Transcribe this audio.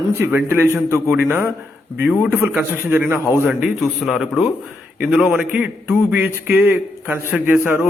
మంచి వెంటిలేషన్ తో కూడిన బ్యూటిఫుల్ కన్స్ట్రక్షన్ జరిగిన హౌస్ అండి. చూస్తున్నారు ఇప్పుడు. ఇందులో మనకి 2 BHK construct చేశారు.